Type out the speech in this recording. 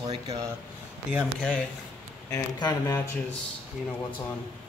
Like the MK, and kind of matches, you know, what's on.